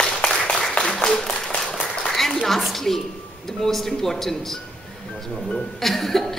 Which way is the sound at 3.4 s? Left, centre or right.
Centre.